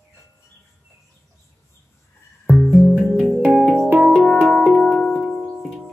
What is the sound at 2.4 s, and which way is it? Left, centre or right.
Music, centre.